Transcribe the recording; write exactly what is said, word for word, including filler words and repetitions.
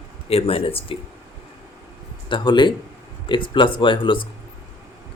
A minus B. তাহলে x plus Y হলো।